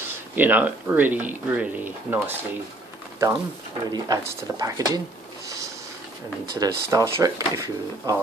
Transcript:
You know, really, really nicely done. Really adds to the packaging and to the Star Trek if you are